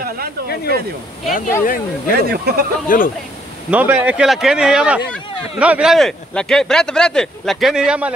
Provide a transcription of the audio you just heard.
Kenny. Ando bien, Hielo. No, es que la Kenny se llama. No, espérate, la Kenny, espérate, espérate. La Kenny se llama.